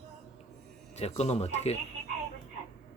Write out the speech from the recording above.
제가 끊으면 어떻게?